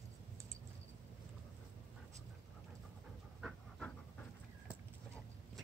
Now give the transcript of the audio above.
(no speech)